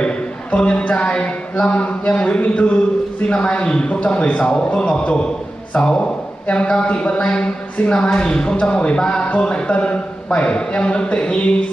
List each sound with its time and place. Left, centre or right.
0.0 s speech: left
2.4 s a sound: left
3.3 s a man's voice: left